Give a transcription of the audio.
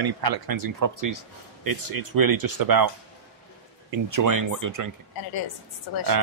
Any palate cleansing properties. It's really just about enjoying what you're drinking. And it is. It's delicious.